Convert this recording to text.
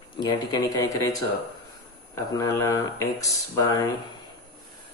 या ठिकाणी काय करायचं आपणाला? X by.